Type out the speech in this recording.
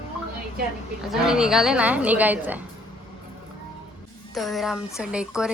अजून मी निघाले नाही, निघायचं आहे. तर आमचं डेकोरेशन.